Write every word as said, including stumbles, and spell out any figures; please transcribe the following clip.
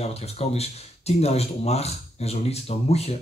Betreft kan, is tienduizend omlaag. En zo niet, dan moet je.